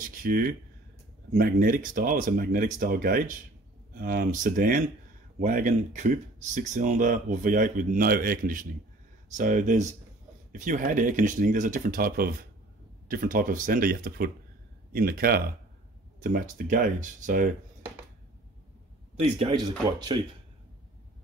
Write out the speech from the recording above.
HQ magnetic style. It's a magnetic style gauge. Sedan, wagon, coupe, 6-cylinder or V8 with no air conditioning. So if you had air conditioning, there's a different type of sender you have to put in the car to match the gauge. So these gauges are quite cheap.